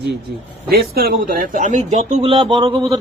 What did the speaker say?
জি জি, race করে কবুতর। আমি যতগুলা বড় কবুতর।